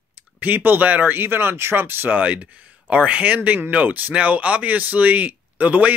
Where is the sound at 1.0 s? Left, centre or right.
Right.